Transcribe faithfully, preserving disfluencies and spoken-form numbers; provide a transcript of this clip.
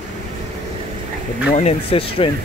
Good morning, sister.